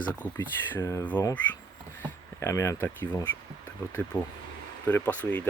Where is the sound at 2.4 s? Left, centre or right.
Centre.